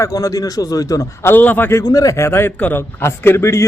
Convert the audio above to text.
কোনোদিনও সোজা হইতো না। আল্লাহ পাক এগুনের হেদায়েত করক। আজকের ভিডিও।